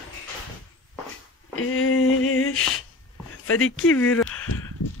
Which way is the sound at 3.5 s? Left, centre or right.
Left.